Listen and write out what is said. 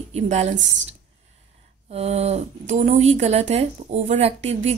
Imbalanced. दोनों ही गलत है, ओवर एक्टिव भी।